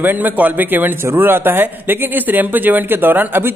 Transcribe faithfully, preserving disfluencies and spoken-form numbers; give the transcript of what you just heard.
Event में callback event जरूर आता है, लेकिन इस रैम्पेज इवेंट के दौरान अभी।